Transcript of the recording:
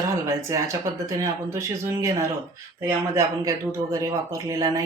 हलवायचं आहे. अशा पद्धतीने आपण तो शिजवून घेणार आहोत. तर यामध्ये आपण काही दूध वगैरे वापरलेला नाही.